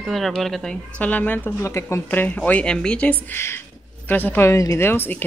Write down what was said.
De ravioli que está ahí. Solamente es lo que compré hoy en BJ's. Gracias por ver mis videos y que